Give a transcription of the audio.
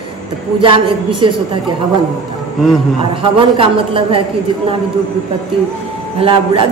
तो पूजा में एक विशेष होता है कि हवन होता है, और हवन का मतलब है कि जितना भी दुख विपत्ति भला बुरा।